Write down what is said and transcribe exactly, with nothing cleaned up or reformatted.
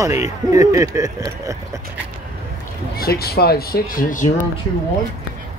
Money. Six five six zero two one.